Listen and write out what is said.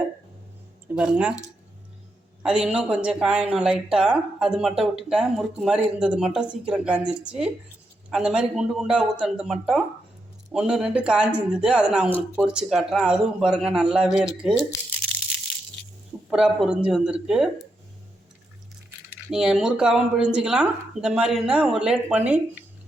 பாருங்க, அது இன்னும் கொஞ்சம் காயணும் லைட்டாக. அது மட்டும் விட்டுட்டேன். முறுக்கு மாதிரி இருந்தது மட்டும் சீக்கிரம் காஞ்சிருச்சு. அந்த மாதிரி குண்டு குண்டாக ஊற்றுனது மட்டும் 1 2 காஞ்சிருந்தது. அதை நான் உங்களுக்கு பொரித்து காட்டுறேன். அதுவும் பாருங்கள், நல்லாவே இருக்குது. சூப்பராக பொரிஞ்சு வந்திருக்கு. நீங்கள் முறுக்காகவும் பிழிஞ்சிக்கலாம். இந்த மாதிரி இருந்தால் ஒரு லேட் பண்ணி.